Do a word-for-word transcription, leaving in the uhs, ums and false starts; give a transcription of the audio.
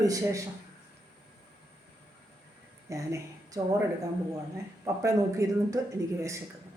വിശേഷം? ഞാനേ ചോറെടുക്കാൻ പോവാണേ. പപ്പയെ നോക്കിയിരുന്നിട്ട് എനിക്ക് വിശക്കുന്നു.